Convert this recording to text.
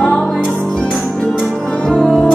Always keep your cool.